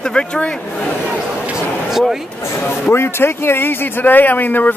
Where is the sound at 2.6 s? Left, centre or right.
Left.